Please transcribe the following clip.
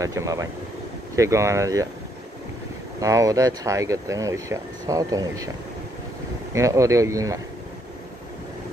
就麻烦，谢谢观看大家。然后我再查一个，等我一下，稍等我一下，因为261嘛。